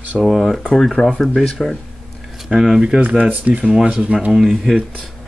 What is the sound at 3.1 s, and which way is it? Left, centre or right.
Speech, right.